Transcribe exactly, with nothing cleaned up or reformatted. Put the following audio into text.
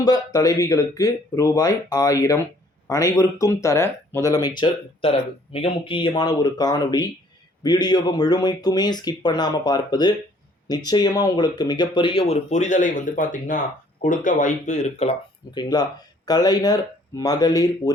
தலைவிகளுக்கு ரூபாய் ஆயிரம் அனைவருக்கும் தர முதலமைச்சர் உத்தரவு. மிக முக்கியமான ஒரு காணொளி. வீடியோவை முழுமைக்குமே ஸ்கிப் பண்ணாம பார்ப்பது நிச்சயமா உங்களுக்கு மிகப்பெரிய ஒரு புரிதலை வந்து பார்த்தீங்கன்னா கொடுக்க வாய்ப்பு இருக்கலாம். ஓகேங்களா? கலைஞர் மகளிர்.